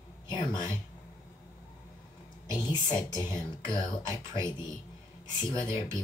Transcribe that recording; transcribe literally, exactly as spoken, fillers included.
Here am I. And he said to him, Go, I pray thee, see whether it be